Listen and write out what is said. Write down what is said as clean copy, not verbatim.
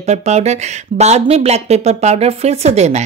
Powder, बाद में black pepper powder फिर से देना है।